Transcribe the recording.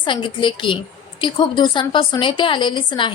सांगितले की ती खूप दिवसांपासून येथे आलेलीच नाही.